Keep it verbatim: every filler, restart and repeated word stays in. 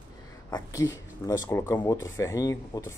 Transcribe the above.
Aqui nós colocamos outro ferrinho, outro.